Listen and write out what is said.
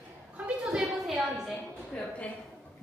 컴퓨터도 해보세요, 이제. 그 옆에.